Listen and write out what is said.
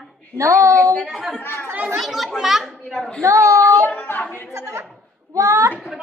No. Singot, ma'am. No. What?